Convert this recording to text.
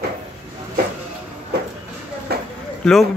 लोग।